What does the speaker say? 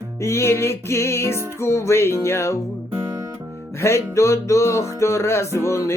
Еле кістку вийняв, геть до доктора дзвонив.